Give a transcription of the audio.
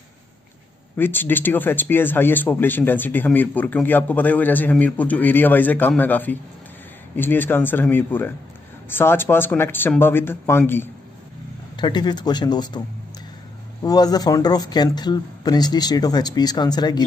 Which district of HP has highest population density? Hamirpur, क्योंकि आपको पता ही होगा जैसे हमीरपुर जो एरिया वाइज है कम है काफ़ी, इसलिए इसका आंसर हमीरपुर है। Sach Pass connect Chamba with Pangi. 35th question दोस्तों, who was the founder of Kaithal princely state of HP? इसका आंसर है।